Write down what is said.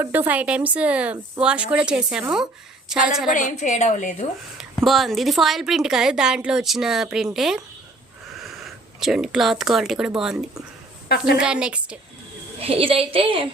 4 to 5 times wash కూడా చేసాము. చాలా చాలా కూడా ఏం ఫేడ్ అవ్వలేదు. బాగుంది. ఇది ఫాయిల్ ప్రింట్ కాదు, దాంట్లో వచ్చిన ప్రింటే. చూడండి, క్లాత్ క్వాలిటీ కూడా బాగుంది. ఇంకా నెక్స్ట్ ఇదైతే.